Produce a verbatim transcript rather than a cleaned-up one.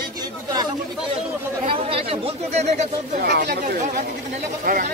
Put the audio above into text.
বলতো।